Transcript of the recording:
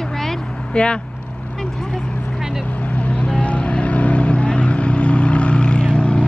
Red? Yeah. It's kind of cold out.